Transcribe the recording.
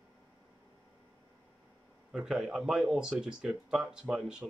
Okay, I might also just go back to my initial